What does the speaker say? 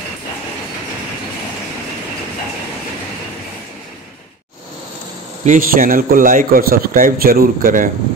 Please channel को like और subscribe ज़रूर करें।